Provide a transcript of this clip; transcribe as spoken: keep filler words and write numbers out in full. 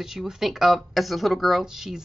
That you would think of as a little girl. She's